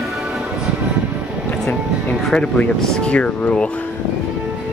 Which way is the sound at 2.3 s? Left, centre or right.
Centre.